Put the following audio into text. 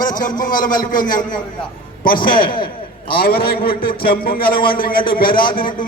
ചെമ്പും കലം വലിക്കുന്ന ഞങ്ങൾ, പക്ഷേ അവരെ കൂട്ടി ചെമ്പും കലം കൊണ്ട് ഇങ്ങോട്ട് വരാതിരിക്കുന്ന.